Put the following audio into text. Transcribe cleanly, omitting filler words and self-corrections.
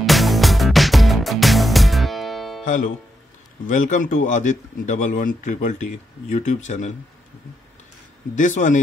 Hello, welcome to Adit 11TTT YouTube channel. This one